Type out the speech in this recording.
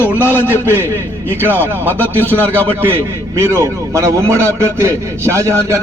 ఉండాలని చెప్పి ఇక్కడ మద్దతు ఇస్తున్నారు. కాబట్టి మీరు మన ఉమ్మడి అభ్యర్థి షాజహాన్ గారిని.